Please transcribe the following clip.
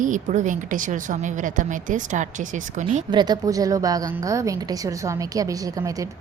ఇప్పుడు వెంకటేశ్వర స్వామి వ్రతం అయితే స్టార్ట్ చేసేసుకుని వ్రత పూజలో భాగంగా వెంకటేశ్వర స్వామికి అభిషేకం అయితే.